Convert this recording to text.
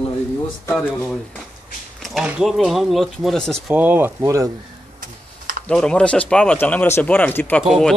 I ostari, ono. Ali dobro, alhamdulillah, mora se spavat, mora. Dobro, mora se spavat, ali ne mora se boraviti ipak ovo.